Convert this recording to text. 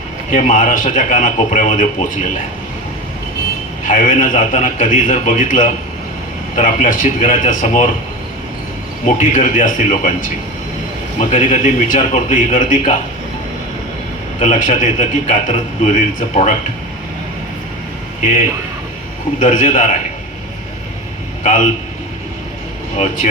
हे महाराष्ट्राच्या कानाकोपऱ्यामध्ये पोचलेलं आहे. हायवेनं जाताना कधी जर बघितलं तर आपल्या शीतगृहाच्या समोर मोठी गर्दी असते लोकांची. मग कधी कधी विचार करतो, ही गर्दी का? तर लक्षात येतं की कात्रज डेअरीचं प्रॉडक्ट हे खूप दर्जेदार आहे. काल.